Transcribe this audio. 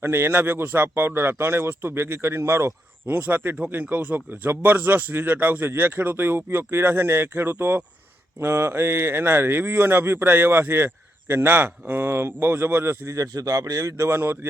અને એના ભેગું સાફ પાવડર, આ ત્રણેય વસ્તુ ભેગી કરીને મારો. હું સાથે ઠોકીને કહું છું કે જબરજસ્ત રિઝલ્ટ આવશે. જે ખેડૂતોએ ઉપયોગ કર્યા છે ને એ ખેડૂતો એના રિવ્યુ અને અભિપ્રાય એવા છે કે ના, બહુ જબરજસ્ત રિઝલ્ટ છે. તો આપણે એવી જ દવાનો.